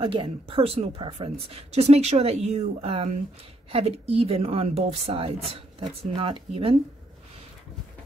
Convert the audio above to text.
Again, personal preference. Just make sure that you have it even on both sides. That's not even.